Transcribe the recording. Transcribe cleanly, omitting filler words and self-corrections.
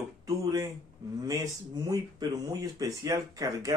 Octubre, mes muy pero muy especial, cargado.